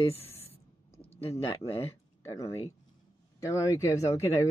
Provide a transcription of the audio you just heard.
Is the nightmare. Don't worry. Don't worry, Curbs, I'll get over.